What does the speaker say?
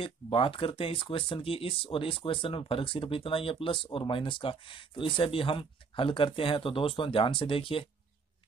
बात करते हैं इस क्वेश्चन की, इस और इस क्वेश्चन में फर्क सिर्फ इतना ही है, प्लस और माइनस का। तो इसे भी हम हल करते हैं। तो दोस्तों ध्यान से देखिए।